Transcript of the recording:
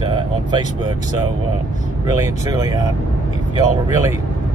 On Facebook. So really and truly, if y'all are really